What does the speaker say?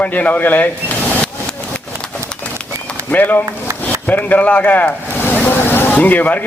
பாண்டியன் அவர்களே, மேலும் பெருந்திரளாக இங்கு வருகை.